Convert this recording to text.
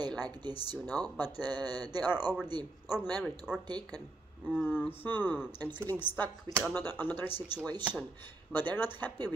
Like this, you know, but they are already or married or taken. And feeling stuck with another situation, but they're not happy.